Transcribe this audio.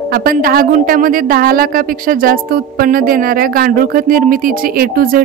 आपण 10 गुंठ्यामध्ये 10 लाखापेक्षा जास्त उत्पन्न देणाऱ्या गांडूळ खत निर्मितीची A to Z.